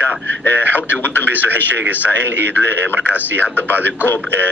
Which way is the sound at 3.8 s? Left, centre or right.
Left.